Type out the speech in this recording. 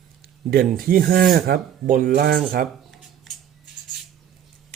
เด่นที่ 5 ครับ บนล่างครับ